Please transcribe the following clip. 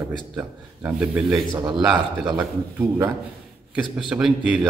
Questa grande bellezza dall'arte, dalla cultura, che spesso e volentieri.